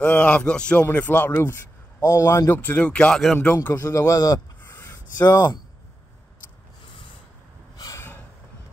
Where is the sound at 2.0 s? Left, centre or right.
Left.